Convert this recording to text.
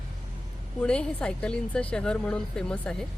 पुणे हे सायकलींचं शहर म्हणून फेमस आहे.